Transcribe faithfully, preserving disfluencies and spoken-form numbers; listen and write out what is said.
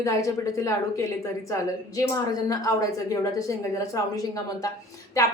डाळीच्या पिठाचे लाडू केले तरी चालेल. जे महाराजांना आवडायचं घेवडाच्या शेंगा, ज्याला श्रावणी शेंगा म्हणतात, त्या.